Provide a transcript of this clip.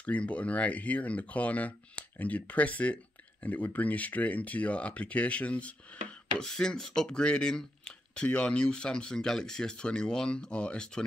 Green button right here in the corner, and you'd press it and it would bring you straight into your applications. But since upgrading to your new Samsung Galaxy S21 or S21